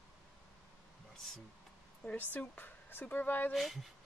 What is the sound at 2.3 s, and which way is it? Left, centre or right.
Speech, left.